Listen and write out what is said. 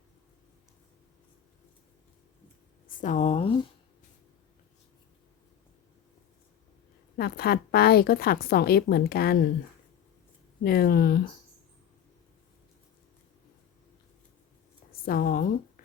2หลักถัดไปก็ถัก 2F เหมือนกัน 1 2